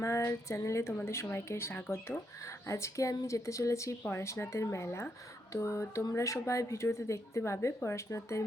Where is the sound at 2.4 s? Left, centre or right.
Left.